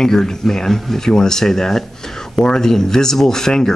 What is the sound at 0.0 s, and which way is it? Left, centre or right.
Speech, centre.